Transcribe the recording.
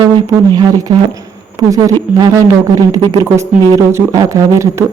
మరోవైపు నిహారిక పూజారి నారాయణరావు గారి ఇంటి దగ్గరికి వస్తుంది. ఈరోజు ఆ కావేరితో.